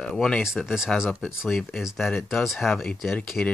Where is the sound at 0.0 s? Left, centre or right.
Centre.